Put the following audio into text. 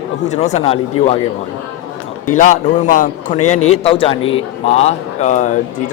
အခုကျွန်တော်ဆန္ဒလေးပြည့်ဝခဲ့ပါပြီ။ဒီလနိုဝင်ဘာ9ရက်နေ့သောကြာနေ့မှာအဲဒီ